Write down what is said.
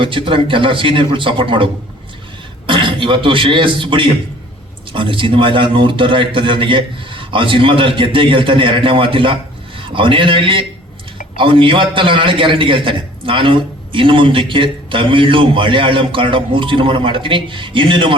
ಚಿತ್ರರಂಗಕ್ಕೆಲ್ಲ ಸೀನಿಯರ್ಗಳು support ಮಾಡೋದು. ಇವತ್ತು ಶ್ರೇಯಸ್ ಬಿಡಿ, ಅವನಿಗೆ ಸಿನಿಮಾ ಎಲ್ಲ 100 ಥರ ಇರ್ತದೆ ನನಗೆ. ಅವನ ಸಿನಿಮಾದಲ್ಲಿ ಗೆದ್ದೇ ಗೆಲ್ತಾನೆ, ಎರಡನೇ ಮಾತಿಲ್ಲ. ಅವನೇನಾಗಲಿ, ಅವನು ಇವತ್ತಲ್ಲ ನಾಳೆ ಗ್ಯಾರಂಟಿ ಗೆಲ್ತಾನೆ. ನಾನು ಇನ್ನು ಮುಂದಕ್ಕೆ ತಮಿಳು, ಮಲಯಾಳಂ, ಕನ್ನಡ ಮೂರು ಸಿನಿಮಾನ ಮಾಡ್ತೀನಿ, ಇನ್ನೂ.